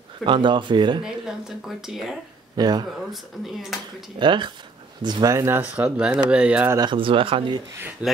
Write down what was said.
Anderhalf uur, hè? Voor Nederland een kwartier. Ja. Voor ons een uur en een kwartier. Echt? Het is bijna, schat. Bijna ben je jarig. Dus wij gaan nu lekker.